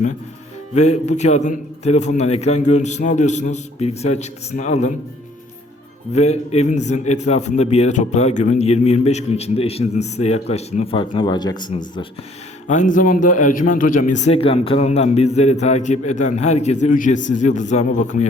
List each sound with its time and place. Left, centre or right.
0.7 s a man's voice: left
6.1 s a man's voice: left
12.6 s a man's voice: left